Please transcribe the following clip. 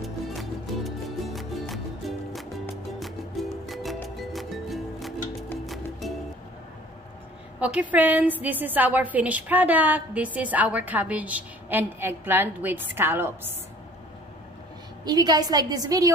Okay friends, this is our finished product. This is our cabbage and eggplant with scallops. If you guys like this video,